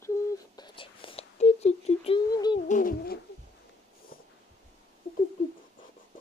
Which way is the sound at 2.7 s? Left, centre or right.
Left.